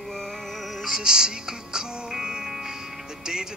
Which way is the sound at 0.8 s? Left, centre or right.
Right.